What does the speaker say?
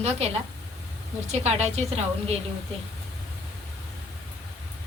केला, मिरची काढायचीच राहून गेली होती.